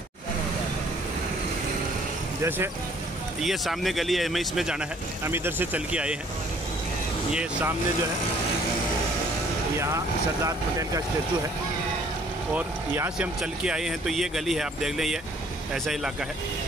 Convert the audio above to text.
जैसे ये सामने गली है, हमें इसमें जाना है, हम इधर से चल के आए हैं। ये सामने जो है यहाँ सरदार पटेल का स्टैचू है और यहाँ से हम चल के आए हैं। तो ये गली है, आप देख लें, ये ऐसा इलाका है।